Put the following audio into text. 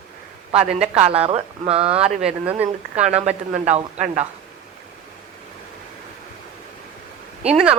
അപ്പം അതിന്റെ കളറ് മാറി വരുന്നത് നിങ്ങൾക്ക് കാണാൻ പറ്റുന്നുണ്ടാവും, കണ്ടോ. ഇനി